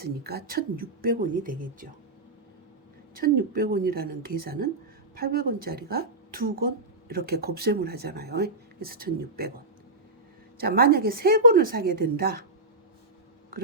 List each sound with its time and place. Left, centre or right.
0.0 s speech: right
3.2 s speech: right
10.6 s speech: right